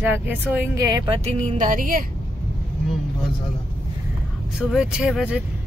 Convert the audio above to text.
जाके सोएंगे। पति नींद आ रही है? बहुत ज्यादा। सुबह 6 बजे।